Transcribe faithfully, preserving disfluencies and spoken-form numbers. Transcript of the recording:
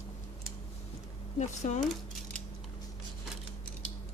نفسهم.